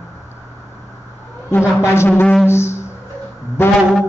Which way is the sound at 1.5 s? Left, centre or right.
Left.